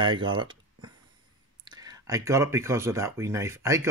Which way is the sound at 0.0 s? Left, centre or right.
Centre.